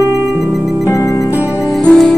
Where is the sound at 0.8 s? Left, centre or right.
Left.